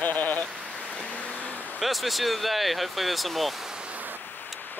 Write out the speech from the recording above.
First fish of the day, hopefully there's some more.